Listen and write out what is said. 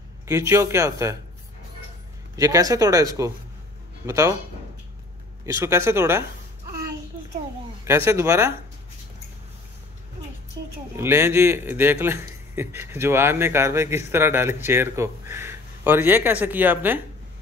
किचियो क्या होता है? ये कैसे तोड़ा इसको बताओ, इसको कैसे तोड़ा है? कैसे दोबारा लें जी, देख लें जवान ने कार्रवाई किस तरह डाली चेयर को। और ये कैसे किया आपने?